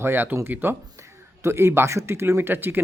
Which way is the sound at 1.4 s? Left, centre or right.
Right.